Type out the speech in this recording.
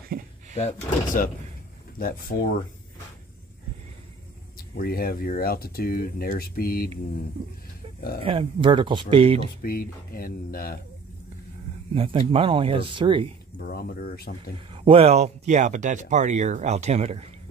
That puts up that four where you have your altitude and airspeed and vertical speed. And I think mine only has three. Barometer or something. Well, yeah, but that's part of your altimeter.